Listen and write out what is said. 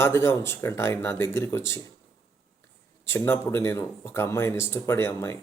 బాధగా ఉంచకంటే ఆయన నా దగ్గరికి వచ్చి, చిన్నప్పుడు నేను ఒక అమ్మాయిని ఇష్టపడే అమ్మాయి.